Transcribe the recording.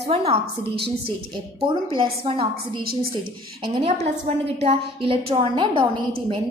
One oxidation state. എപ്പോഴും +1 oxidation state. എങ്ങനെയാണ് +1 കിട്ടുക? ഇലക്ട്രോണിനെ ഡൊണേറ്റ് ചെയ്യുമ്പോൾ.